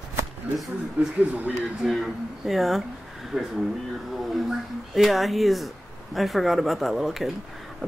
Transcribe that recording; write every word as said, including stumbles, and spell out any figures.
This is this kid's weird too. Yeah. He plays some weird roles. Yeah, he's... I forgot about that little kid.